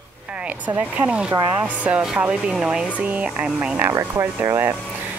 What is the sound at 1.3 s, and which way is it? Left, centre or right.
Speech, right.